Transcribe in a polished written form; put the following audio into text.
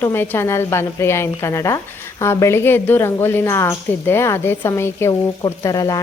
To my channel Bhanupriya in Kannada. ಬೆಳಿಗ್ಗೆ ಎದ್ದು ರಂಗೋಲಿನ ಹಾಕ್ತಿದ್ದೆ. ಅದೇ ಸಮಯಕ್ಕೆ ಹೂವು ಕೊಡ್ತಾರಲ್ಲ.